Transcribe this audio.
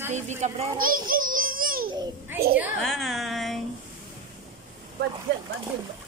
Baby Cabrera. Hi.